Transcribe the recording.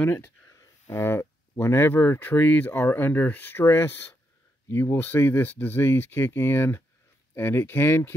It. Whenever trees are under stress, you will see this disease kick in, and it can